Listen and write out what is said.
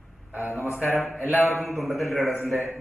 നമസ്കാരം എല്ലാവർക്കും തുണ്ടത്തിൽ ട്രേഡേഴ്സിന്റെ.